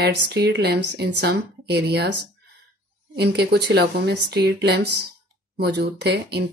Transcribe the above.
Had street lamps in some areas. इनके कुछ इलाकों में स्ट्रीट लैम्प्स मौजूद थे। इन।